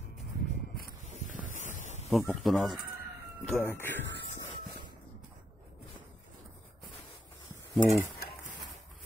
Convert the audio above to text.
Торпоктор азыр. Так. Могул.